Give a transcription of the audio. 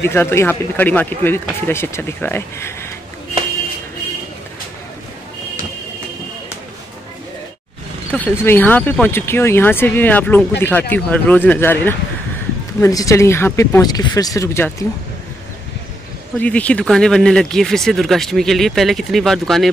दिख रहा, तो यहाँ पे भी खड़ी मार्केट में भी काफ़ी रश अच्छा दिख रहा है। तो फ्रेंड्स मैं यहाँ पे पहुँच चुकी हूँ और यहाँ से भी मैं आप लोगों को दिखाती हूँ हर रोज़ नज़ारे ना। तो मैंने सोचा चलिए यहाँ पे पहुँच के फिर से रुक जाती हूँ। और ये देखिए दुकानें बनने लगी है फिर से दुर्गाष्टमी के लिए। पहले कितनी बार दुकानें